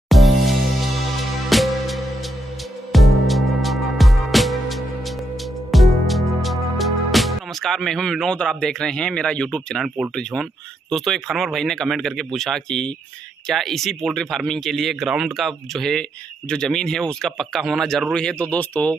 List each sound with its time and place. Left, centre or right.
0.1 s music: centre
8.4 s speech: centre
9.8 s speech: centre
18.1 s speech: centre
18.5 s speech: left